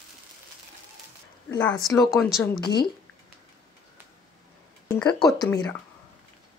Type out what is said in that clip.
లాస్ట్లో కొంచెం ఘీ, ఇంకా కొత్తిమీర.